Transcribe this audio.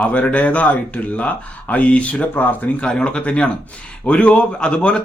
അവരുടേതായിട്ടുള്ള ആ ഈശ്വര പ്രാർത്ഥനയും കാര്യങ്ങളൊക്കെ തന്നെയാണ്. അതുപോലെ.